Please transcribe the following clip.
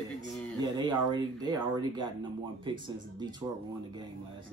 Again. Yeah, they already got number one pick since Detroit won the game last